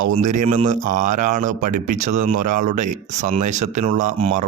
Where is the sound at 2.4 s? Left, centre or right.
Right.